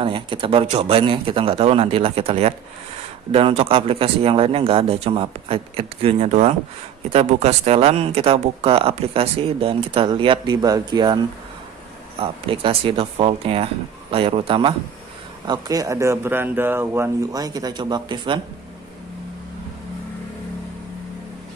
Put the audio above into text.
Ya. Kita baru cobain ya, kita nggak tahu, nantilah kita lihat. Dan untuk aplikasi yang lainnya nggak ada, cuma Edge-nya doang. Kita buka setelan, kita buka aplikasi, dan kita lihat di bagian aplikasi defaultnya ya, layar utama. Oke, ada beranda One UI, kita coba aktifkan.